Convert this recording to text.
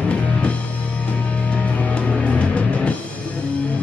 (no speech)